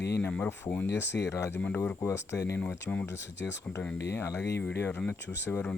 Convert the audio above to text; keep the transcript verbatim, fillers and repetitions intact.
ఈ number phone చేసి రాజమండ్రి వరకు వస్తే నేను వచ్చి మిమ్మల్ని రిసీవ్ చేసుకుంటానండి. అలాగే ఈ వీడియో ఎవరైనా చూసేవారు.